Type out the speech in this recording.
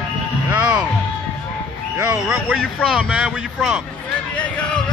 Yo, where you from, man? Where you from? San Diego.